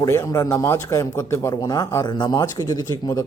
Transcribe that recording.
আমরা নামাজ কায়েম করতে পারবো না। আর নামাজকে যদি ঠিকমতো